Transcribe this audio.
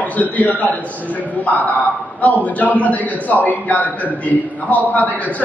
是第二代的磁悬浮马达，那我们将它的一个噪音压得更低，然后它的一个。